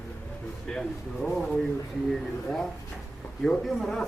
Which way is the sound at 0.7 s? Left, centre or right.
Centre.